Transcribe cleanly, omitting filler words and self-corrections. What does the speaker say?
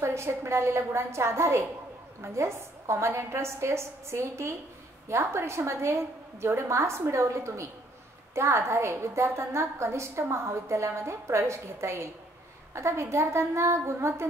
परीक्षेत मिळालेल्या गुणांच्या आधारे, म्हणजेच common entrance taste CET या परीक्षेमध्ये जेवढे मार्क्स मिळवले तुम्ही, त्या आधारे विद्यार्थ्यांना कनिष्ठ महाविद्यालयामध्ये प्रवेश घेता येईल. आता विद्यार्थ्यांना गुणवत्ते.